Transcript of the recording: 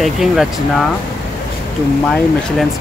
Taking Rachna to my Michelin.